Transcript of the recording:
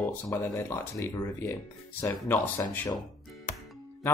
On whether they'd like to leave a review. So not essential. Now.